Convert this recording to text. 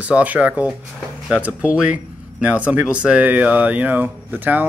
Soft shackle, that's a pulley. Now some people say, you know, the Talon.